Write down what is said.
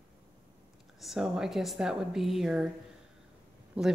So I guess that would be your living.